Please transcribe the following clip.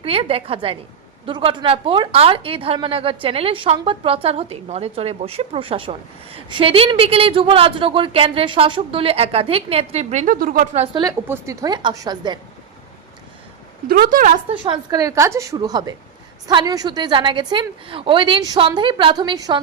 প্রতিক্রিয়া দেখা যায়নি। দুর্ঘটনার পর আর এই ধর্মনগর চ্যানেলে সংবাদ প্রচার হতে নড়ে চড়ে বসে প্রশাসন। সেদিন বিকেলে যুবরাজনগর কেন্দ্রের শাসক দলের একাধিক নেতৃবৃন্দ দুর্ঘটনাস্থলে উপস্থিত হয়ে আশ্বাস দেন, দ্রুত রাস্তা সংস্কারের কাজ শুরু হবে। স্থানীয় সূত্রে জানা গেছে, ওই দিন সন্ধ্যায় প্রাথমিক।